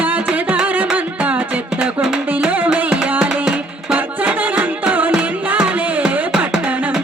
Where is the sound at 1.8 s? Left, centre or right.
Centre.